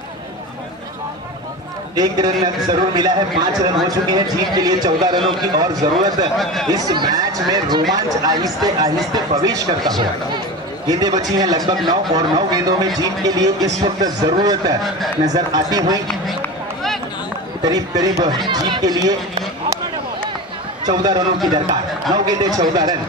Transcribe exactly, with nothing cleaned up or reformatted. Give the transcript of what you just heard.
एक रन जरूर मिला है, पांच रन हो चुके हैं। जीत के लिए चौदह रनों की और जरूरत। इस मैच में रोमांच आहिस्ते आहिस्ते प्रवेश करता हुआ। गेंदें बची हैं लगभग नौ और नौ गेंदों में जीत के लिए इस वक्त जरूरत नजर आती हुई। करीब करीब जीत के लिए चौदह रनों की दरकार। नौ गेंदे, चौदह रन।